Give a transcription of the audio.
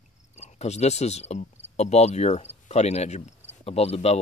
Because this is above your cutting edge, above the bevel.